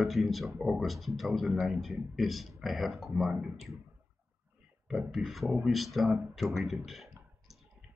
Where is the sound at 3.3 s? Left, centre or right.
Right.